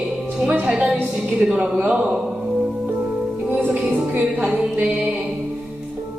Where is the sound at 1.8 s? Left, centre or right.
Centre.